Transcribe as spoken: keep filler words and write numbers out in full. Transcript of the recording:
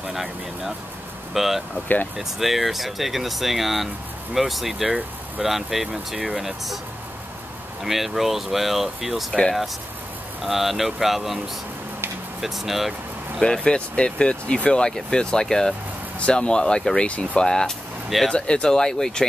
Not gonna be enough, but okay, it's there. So I've taken this thing on mostly dirt, but on pavement too, and it's, I mean, it rolls well, it feels okay. fast, uh, no problems, fits snug. But it fits, it fits, you feel like it fits like a, somewhat like a racing flat. Yeah. It's a, it's a lightweight train.